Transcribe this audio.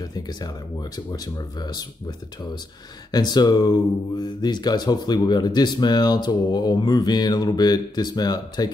I think is how that works. It works in reverse with the toes. And so these guys hopefully will be able to dismount or move in a little bit, dismount, take